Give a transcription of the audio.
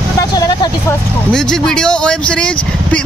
पता चलेगा 31 को। Music video, web series.